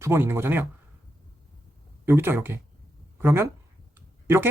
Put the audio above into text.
두 번 있는 거잖아요. 여기 있죠, 이렇게. 그러면 이렇게.